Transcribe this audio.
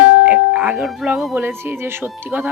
আগের ব্লগও বলেছি যে সত্যি কথা।